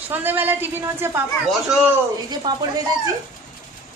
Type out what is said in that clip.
সন্ধ্যেবেলা টিফিন হচ্ছে পাঁপড়। বসো। এই যে পাঁপড় ভেজেছি।